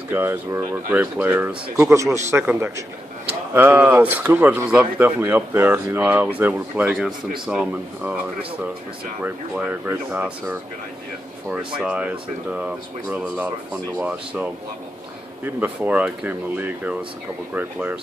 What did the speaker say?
Guys were great players. Kukoc was second, actually. Kukoc was definitely up there. You know, I was able to play against him some, and just a great player, great passer for his size, and really a lot of fun to watch. So even before I came to the league, there was a couple of great players.